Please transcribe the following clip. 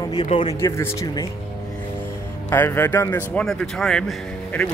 Be about and give this to me. I've done this one other time, and it